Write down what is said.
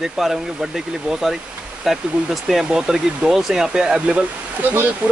देख पा रहे होंगे बर्थडे के लिए बहुत सारे टाइप के गुलदस्ते हैं, बहुत तरह की डॉल्स हैं यहाँ पे अवेलेबल। तो पूरे